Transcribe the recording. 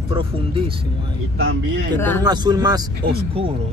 Profundísimo ahí. Y también. Que tiene un azul más oscuro.